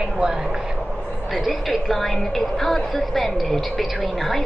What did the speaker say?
Works. The district line is part suspended between High